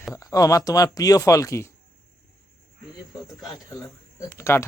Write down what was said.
ও মা, তোমার প্রিয় ফল কি? কাঁঠাল। কাঁঠাল।